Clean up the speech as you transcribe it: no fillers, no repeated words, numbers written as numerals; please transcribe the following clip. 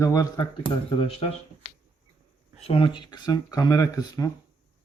Vidaları taktık arkadaşlar. Sonraki kısım kamera kısmı.